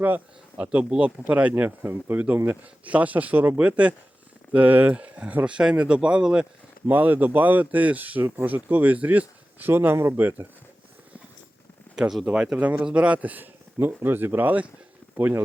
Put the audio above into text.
А то було попереднє повідомлення. "Саша, що робити? Грошей не додали, мали додати, прожитковий зріс, що нам робити?" Кажу, давайте будемо розбиратись. Ну, розібрались, поняли.